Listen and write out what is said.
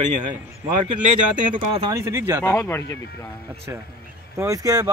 बढ़िया है। मार्केट ले जाते हैं तो कहाँ आसानी से बिक जाता है? बहुत बढ़िया बिक रहा है। अच्छा, तो इसके।